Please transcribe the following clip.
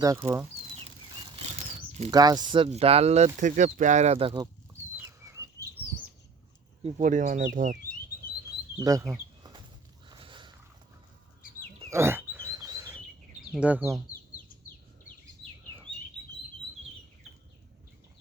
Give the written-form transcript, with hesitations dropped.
দেখো গাছের ডালের থেকে পেয়ারা দেখো কি পরিমাণে ধর, দেখো দেখো।